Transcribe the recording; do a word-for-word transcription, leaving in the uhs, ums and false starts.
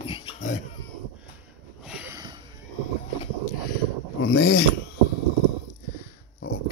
So from there, I'll